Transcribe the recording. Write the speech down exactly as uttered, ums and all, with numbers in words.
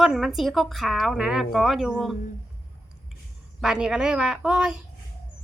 นมันสีขาวๆนะ โอ้ ก็อยู่ บัดนี้ก็เลยว่า โอ้ย